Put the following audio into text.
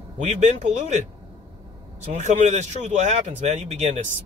We've been polluted. So when we come into this truth, what happens, man? You begin to